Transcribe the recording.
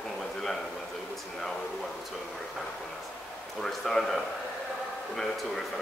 Ngikwenzelani? Ngikwenzela ukuthi nawe ukwazi ukuthola ama-referral bonus. Urejista kanjani? Kumele kuthiwa referral.